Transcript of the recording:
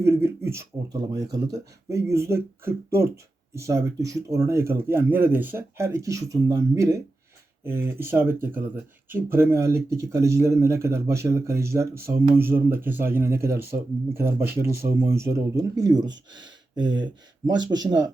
1,3 ortalama yakaladı ve %44 isabetli şut oranı yakaladı. Yani neredeyse her iki şutundan biri isabet yakaladı. Ki Premier Lig'deki kalecilerin de ne kadar başarılı kaleciler, savunma oyuncularının da keza yine ne kadar başarılı savunma oyuncuları olduğunu biliyoruz. Maç başına